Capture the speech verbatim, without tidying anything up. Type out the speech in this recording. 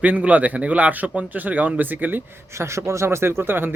প্রিন্টগুলো দেখেন, এগুলো আটশো পঞ্চাশের গাউন বেসিক্যালি সাতশো পঞ্চাশ আমরা সেল করতাম, এখন।